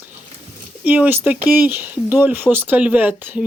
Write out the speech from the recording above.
І ось такий Дольфос Кальвет.